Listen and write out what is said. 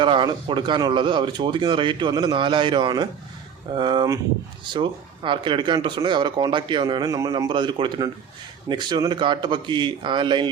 ആണ് കൊടുക്കാനുള്ളത്. അവർ ചോദിക്കുന്ന റേറ്റ് വന്നിട്ട് 4000 ആണ്. സോ ആർക്കെങ്കിലും എടുക്കാൻ ഇൻട്രസ്റ്റ് ഉണ്ടെങ്കിൽ അവരെ കോൺടാക്ട് ചെയ്യാവുന്നതാണ്. നമ്മൾ നമ്പർ അതിൽ കൊടുത്തിട്ടുണ്ട്. നെക്സ്റ്റ് വന്നിട്ട് കാട്ടുപക്കി ആ ലൈനിൽ.